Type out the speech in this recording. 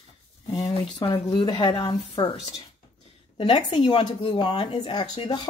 And we just want to glue the head on first. The next thing you want to glue on is actually the heart.